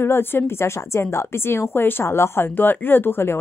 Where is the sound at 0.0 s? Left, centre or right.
Left.